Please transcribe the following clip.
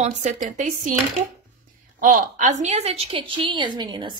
75. Ó, as minhas etiquetinhas, meninas,